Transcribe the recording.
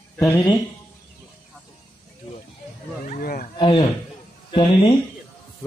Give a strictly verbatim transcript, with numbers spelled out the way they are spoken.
Dan ini? Dua. Ayo. Dan ini?